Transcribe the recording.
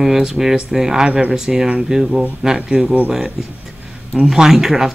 The most weirdest thing I've ever seen on Google. Not Google, but Minecraft.